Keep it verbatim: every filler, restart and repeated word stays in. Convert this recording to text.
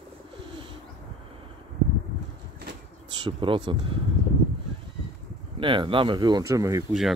trzy procent. Nie, damy, wyłączymy i później jak